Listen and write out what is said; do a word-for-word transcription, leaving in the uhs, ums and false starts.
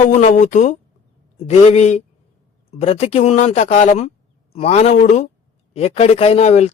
నవ్వుతూ, దేవి, బ్రతికి ఉన్నంతకాలం మానవుడు ఎక్కడికైనా వెళ్తాడు.